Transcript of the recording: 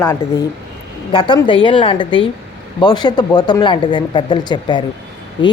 లాంటిది, గతం దెయ్యం లాంటిది, భవిష్యత్తు భూతం లాంటిది అని పెద్దలు చెప్పారు. ఈ